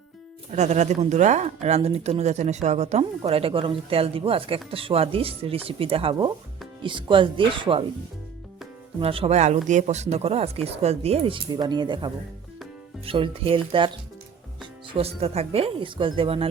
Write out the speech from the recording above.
রাধে রাধে বন্ধুরা, রাঁধুনি তনুজা চ্যানেলে স্বাগতম। কড়াইটা গরম তেল দিব। আজকে একটা সোয়াদিষ্ট রেসিপি দেখাবো, স্কোয়াশ দিয়ে সোয়াবিন। তোমরা সবাই আলু দিয়ে পছন্দ করো, আজকে স্কোয়াশ দিয়ে রেসিপি বানিয়ে দেখাবো। শরীর হেলথ আর সুস্থ থাকবে স্কোয়াশ দিয়ে বানালে।